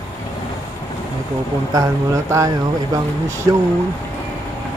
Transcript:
May pupuntahan muna tayo, ibang misyon.